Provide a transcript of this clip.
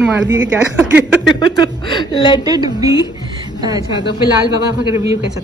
मार दिए क्या खा के तो let it be. अच्छा, तो फिलहाल बाबा आपका रिव्यू कैसा?